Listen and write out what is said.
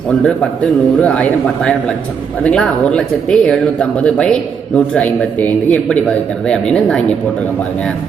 1, 10, 100, 1000, 10,000, லட்சம். பாத்தீங்களா? 1,00,750 பை 155 எப்படி வகுக்கிறது அப்படின்னு நான் இங்கே போட்டிருக்கேன் பாருங்க.